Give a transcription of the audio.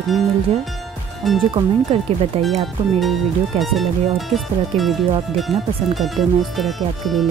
देखने मिल जाए। और मुझे कमेंट करके बताइए आपको मेरे वीडियो कैसे लगे और किस तरह के वीडियो आप देखना पसंद करते हो, मैं उस तरह के आपके लिए।